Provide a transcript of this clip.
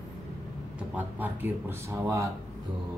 Tempat parkir pesawat tuh.